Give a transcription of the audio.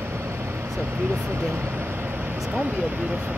It's a beautiful day. It's gonna be a beautiful